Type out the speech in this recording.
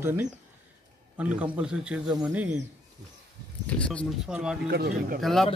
పనులు కంపల్సరీ చేద్దామని. Municipal ward నుంచి.